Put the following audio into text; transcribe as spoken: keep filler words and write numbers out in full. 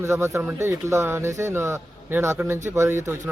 సమాచారం అంటే ఇట్లా అనేసి నా- నేను అక్కడి నుంచి పరిగెత్తి వచ్చిన.